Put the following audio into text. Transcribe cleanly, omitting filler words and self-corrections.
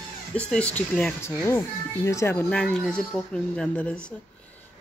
यस्तो स्टिक ल्याएको छ हो। यो चाहिँ अब नानीले चाहिँ पक्रिनु जान्दो रहेछ।